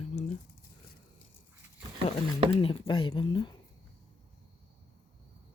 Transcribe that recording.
เบิ่งเด้อ เอาอันนั้นมันเหน็บไว้เบิ่งเนาะ